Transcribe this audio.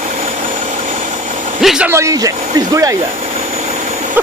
Nikt ze mną nie idzie! W pizdu ja idę!